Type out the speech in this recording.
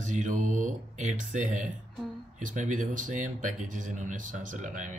08 से है। इसमें भी देखो सेम पैकेजेस इन्होंने इस तरह से लगाए हुए।